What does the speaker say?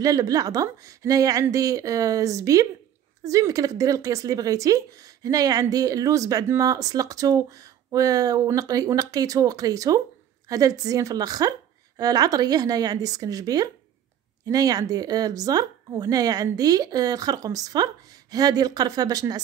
بلا عظم. هنايا عندي زبيب يمكن لك ديري القياس اللي بغيتي. هنايا عندي اللوز بعد ما سلقته ونقيته وقليته، هذا للتزيين في الآخر. العطريه هنايا عندي سكنجبير، هنايا عندي البزار، وهنايا عندي الخرقوم الصفر. هذه القرفه باش.